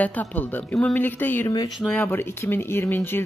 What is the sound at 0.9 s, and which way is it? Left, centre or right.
Speech, left.